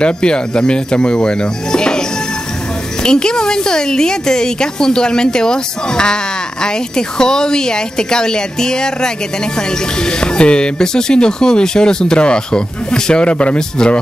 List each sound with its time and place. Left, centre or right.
0.0 s speech: centre
3.0 s speech: centre
10.2 s speech: centre